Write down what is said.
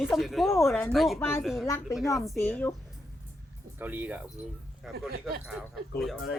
ชมพู่แหละนุว่าสิลักไปย้อมสีอยู่ เกาหลีก็โอเค ครับเกาหลีก็ขาวครับ โกรธอะไร